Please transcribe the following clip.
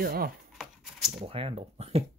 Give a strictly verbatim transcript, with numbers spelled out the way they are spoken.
Here, oh, little handle.